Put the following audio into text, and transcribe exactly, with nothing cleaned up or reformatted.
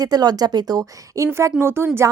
যেতে লজ্জা পেত। ইনফ্যাক্ট নতুন।